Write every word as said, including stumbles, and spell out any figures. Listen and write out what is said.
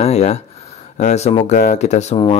Ya. Semoga kita semua.